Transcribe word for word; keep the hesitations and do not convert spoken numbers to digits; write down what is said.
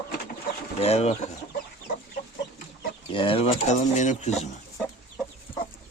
Gel bakalım. Gel bakalım benim kızım.